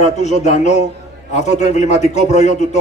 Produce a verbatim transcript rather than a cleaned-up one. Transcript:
Κρατούν ζωντανό αυτό το εμβληματικό προϊόν του τόπου.